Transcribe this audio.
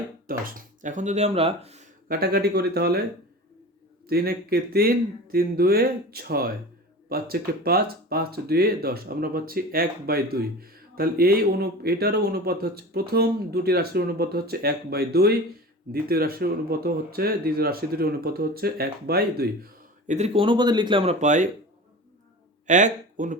10। এখন যদি আমরা কাটাকাটি করি তাহলে 3 একে 3, 3 দুয়ে 6, 5 একে 5, 5 দুয়ে 10, আমরা পাচ্ছি 1/2। তাহলে এটারও অনুপাত হচ্ছে, প্রথম দুটি রাশির অনুপাত হচ্ছে 1/2, দ্বিতীয় রাশির অনুপাত হচ্ছে, দ্বিতীয় রাশি দুটির অনুপাত হচ্ছে 1/2। এদেরকে অনুপাতে লিখলে আমরা পাই 1।